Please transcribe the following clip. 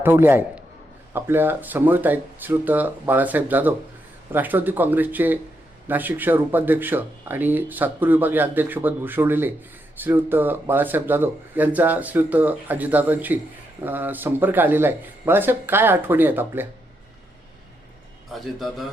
आठवले आहे. आपल्या समवेत आहेत श्रीयुत बाळासाहेब जाधव, राष्ट्रवादी काँग्रेसचे नाशिक शहर उपाध्यक्ष आणि सातपूर विभागीय अध्यक्षपद भूषवलेले श्रीयुत बाळासाहेब जाधव यांचा श्रीयुत अजितदादांशी संपर्क आलेला आहे. बाळासाहेब, काय आठवणी आहेत आपल्या? अजितदादा.